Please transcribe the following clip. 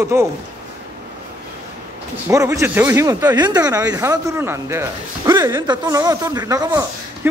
또 몰아붙여 대우 힘은 또 연타가 나가야지. 하나 둘은 안 돼. 그래, 연타 또 나가, 또 나가봐. 힘.